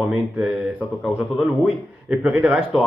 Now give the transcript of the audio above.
Sicuramente è stato causato da lui, e per il resto.